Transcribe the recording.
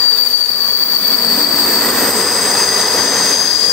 (no speech)